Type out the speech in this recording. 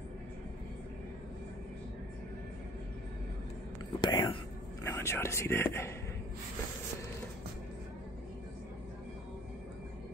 Bam. I want y'all to see that.